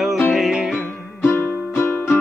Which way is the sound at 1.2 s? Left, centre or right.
Left.